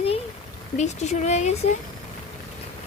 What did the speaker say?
বৃষ্টি শুরু হয়ে গেছে।